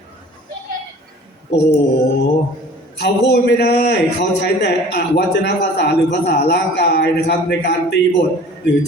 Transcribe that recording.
โอ้โห เขาพูดไม่ได้ เขาใช้แต่อวัจนภาษาหรือภาษาร่างกายนะครับ ในการตีบทหรือ